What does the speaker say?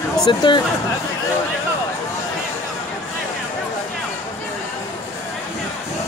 Center.